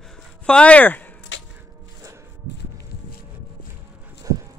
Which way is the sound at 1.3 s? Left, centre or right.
Left.